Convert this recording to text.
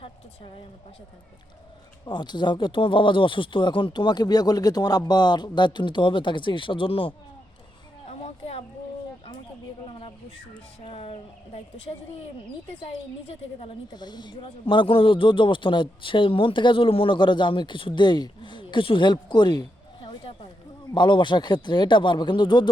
স্বার্থ ছাড়াই আমার পাশে থাকবে। আচ্ছা, যাই হোক, তোমার বাবা যে অসুস্থ, এখন তোমাকে বিয়ে করলে কি তোমার আব্বার দায়িত্ব নিতে হবে তাকে চিকিৎসার জন্য? আমাকে বিয়ে করলে আমার আব্বুর চিকিৎসার দায়িত্ব সে যদি নিতে চায় নিজে থেকে তাহলে নিতে পারে, কিন্তু জোরাজোর মানে কোনো জোর জবরদস্ত নয়, সে মন থেকে যদি মনে করে যে আমি কিছু দেই, কিছু হেল্প করি, হ্যাঁ, ওইটা পারবে। ভালোবাসার ক্ষেত্রে এটা পারবে, কিন্তু জোর।